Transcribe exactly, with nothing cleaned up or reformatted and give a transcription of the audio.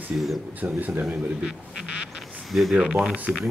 See, this one, this one definitely very big. They, they are born siblings.